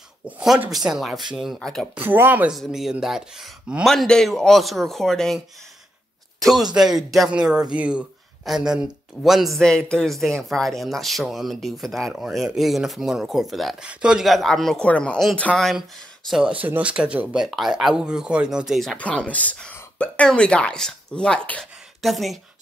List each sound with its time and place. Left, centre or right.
0.7 s speech: centre
2.0 s speech: right
2.5 s speech: centre
6.4 s speech: centre
9.6 s speech: centre
13.7 s speech: centre
14.2 s speech: centre
14.9 s speech: centre
15.5 s speech: centre
16.3 s speech: centre
16.5 s speech: right
18.9 s speech: centre
22.0 s speech: centre